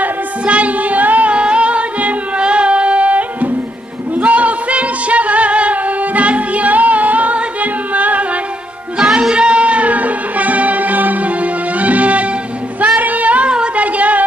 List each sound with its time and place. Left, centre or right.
0.0 s singing: right
4.1 s music: right
8.9 s music: centre
12.8 s child singing: right
13.9 s a sound: right